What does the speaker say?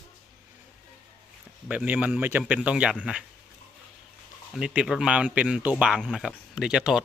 แบบนี้มันไม่จำเป็นต้องยันนะ อันนี้ติดรถมามันเป็นตัวบางนะครับ เดี๋ยวจะถอด